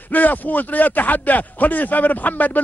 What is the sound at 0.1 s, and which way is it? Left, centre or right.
A man's voice, left.